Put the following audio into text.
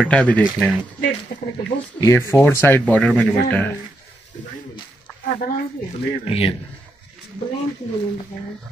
दुपट्टा भी देख लें आप, ये four side border में दुपट्टा है। ये।